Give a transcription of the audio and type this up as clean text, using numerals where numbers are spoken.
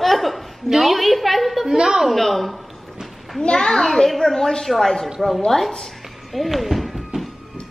Do you eat fries with a fork? No. No. No. Favorite moisturizer, bro. What? Ew.